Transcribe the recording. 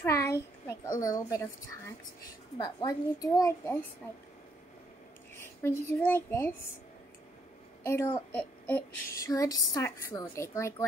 Try like a little bit of times, but when you do like this, it should start floating. Like.